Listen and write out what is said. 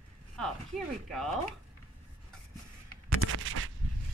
Oh, here we go.